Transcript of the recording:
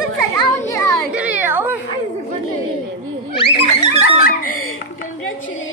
Sa ni ay. Diri oh. Congratulations.